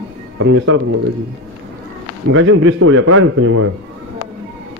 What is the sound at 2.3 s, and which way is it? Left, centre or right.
A man's voice, right.